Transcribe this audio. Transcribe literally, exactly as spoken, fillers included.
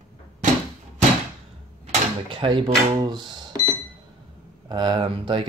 And the cables, um, they